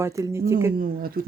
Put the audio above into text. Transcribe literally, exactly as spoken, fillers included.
Ну, тільки. Ну, а тут.